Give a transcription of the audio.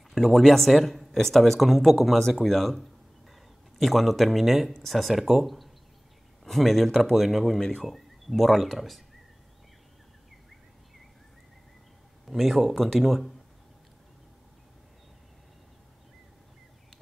Lo volví a hacer, esta vez con un poco más de cuidado. Y cuando terminé, se acercó, me dio el trapo de nuevo y me dijo, bórralo otra vez. Me dijo, continúa.